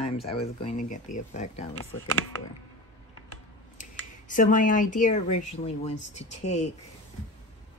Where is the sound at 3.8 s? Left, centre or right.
Left.